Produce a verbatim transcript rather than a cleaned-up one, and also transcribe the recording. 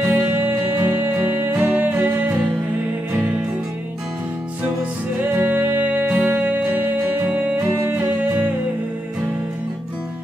Zu sehen.